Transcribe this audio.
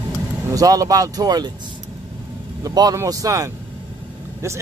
It was all about toilets. The Baltimore Sun. This